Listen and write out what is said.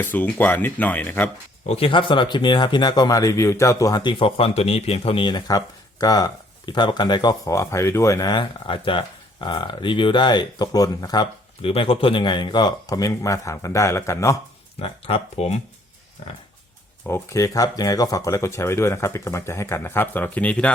สูงกว่านิดหน่อยนะครับ โอเคครับสำหรับคลิปนี้นะครับพี่นาก็มารีวิวเจ้าตัว Hunting Falcon ตัวนี้เพียงเท่านี้นะครับ ก็ผิดพลาดประการใดก็ขออภัยไว้ด้วยนะ อาจจะ รีวิวได้ตกหล่นนะครับ หรือไม่ครบถ้วนยังไงก็คอมเมนต์มาถามกันได้แล้วกันเนาะนะครับผม โอเคครับ ยังไงก็ฝากกดไลค์กดแชร์ไว้ด้วยนะครับ เป็นกำลังใจให้กันนะครับสำหรับคลิปนี้พี่นา